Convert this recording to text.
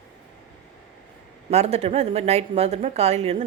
மறந்துட்டோம்னா இது மாதிரி நைட் மறந்துட்டோம்னா காலையிலேருந்து.